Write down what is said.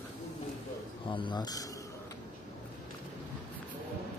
Hanlar.